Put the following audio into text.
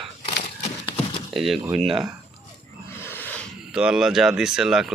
এই যে ঘুইনা। তো আল্লাহ যা দিচ্ছে লাখ।